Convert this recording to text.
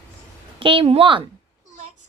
Game 1.